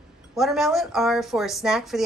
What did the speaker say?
Watermelon are for a snack for the